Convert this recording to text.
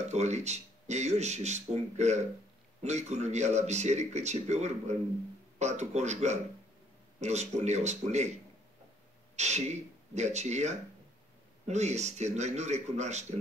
Catolici, ei înșiși spun că nu-i cununia la biserică, ci pe urmă, în patul conjugal. Nu spun eu, spun ei. Și de aceea nu este, noi nu recunoaștem.